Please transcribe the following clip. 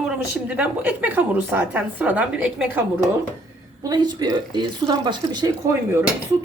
Hamurumu şimdi ben, bu ekmek hamuru zaten sıradan bir ekmek hamuru. Buna hiçbir sudan başka bir şey koymuyorum. Su.